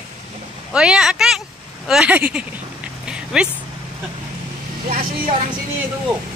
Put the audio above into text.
Oh iya, Kang. Wis. Ini asli orang sini itu.